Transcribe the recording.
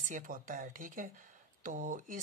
होता है, ठीक है। तो इस।